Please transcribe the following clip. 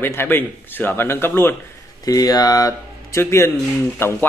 Bên Thái Bình sửa và nâng cấp luôn. Thì trước tiên tổng quan.